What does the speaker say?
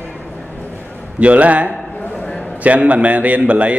យល់ទេ? ចឹងមិនមែនរៀនបាលី។